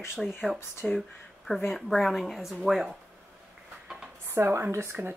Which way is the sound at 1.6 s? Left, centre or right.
Centre.